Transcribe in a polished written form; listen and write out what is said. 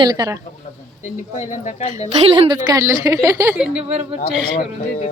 करा. त्यांनी पहिल्यांदा काढलेलं. पहिल्यांदाच काढलेलं. त्यांनी बरोबर चॉईस करून देते.